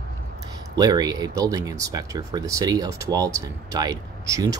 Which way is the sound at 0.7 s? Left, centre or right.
Centre.